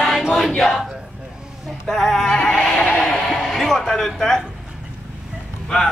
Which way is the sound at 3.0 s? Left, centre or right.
Centre.